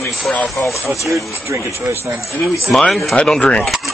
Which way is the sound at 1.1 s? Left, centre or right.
Right.